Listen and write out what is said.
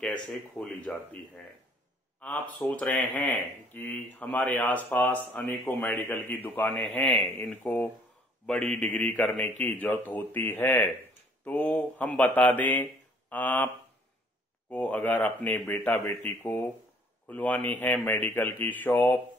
कैसे खोली जाती है। आप सोच रहे हैं कि हमारे आसपास अनेकों मेडिकल की दुकानें हैं, इनको बड़ी डिग्री करने की जरूरत होती है, तो हम बता दें, आपको अगर अपने बेटा बेटी को खुलवानी है मेडिकल की शॉप।